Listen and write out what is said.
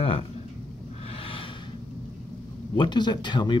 That. What does that tell me?